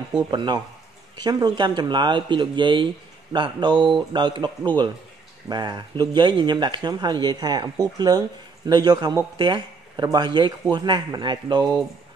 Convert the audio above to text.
ពូលប៉ុណ្ណោះ។ ខ្ញុំរង់ចាំចម្លើយពីលោកយាយដោះដូរដោយក្តុកក្តួល។ បាទ លោកយាយញញឹមដាក់ខ្ញុំហើយនិយាយថា អំពូលភ្លើងនៅយកខាងមុខផ្ទះរបស់យាយខ្ពស់ណាស់ មិនអាចប្ដូរ។